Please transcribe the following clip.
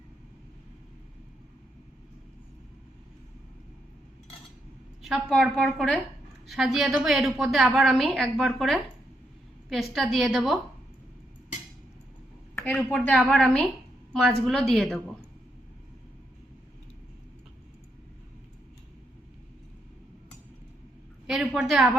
সব পর পর করে সাজিয়ে দেবো। এর উপর দিয়ে আবার আমি একবার করে পেস্টটা দিয়ে দেবো। এর উপর দিয়ে আবার আমি মাছগুলো দিয়ে দেবো। এর উপর দিয়ে আবার।